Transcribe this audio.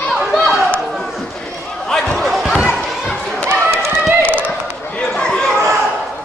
Ajde, Uroše! Mirno, mirno.